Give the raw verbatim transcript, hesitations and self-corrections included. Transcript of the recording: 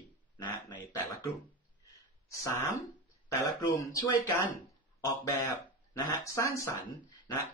นะในแต่ละกลุ่ม สาม แต่ละกลุ่มช่วยกันออกแบบนะฮะสร้างสรรค์นะ